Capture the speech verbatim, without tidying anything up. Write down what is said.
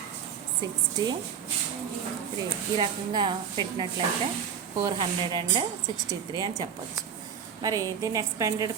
sixty three ఈ రకంగా పెట్టినట్లయితే four hundred and sixty three అని చెప్పొచ్చు. మరి దీన్ని ఎక్స్పాండెడ్.